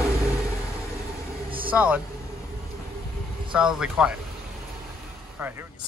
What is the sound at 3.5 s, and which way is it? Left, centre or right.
Speech, centre.